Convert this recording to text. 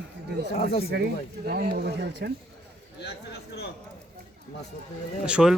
শিকারী দারুণভাবে খেলছেন। সোহেল।